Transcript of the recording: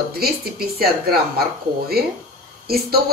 250 грамм моркови и 100.